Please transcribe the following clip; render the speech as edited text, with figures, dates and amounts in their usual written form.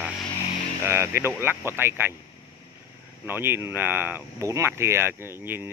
Cái độ lắc của tay cành nó nhìn bốn mặt thì nhìn.